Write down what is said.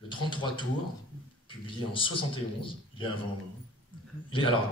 Le 33 tours, publié en 71. Il est à vendre. Alors,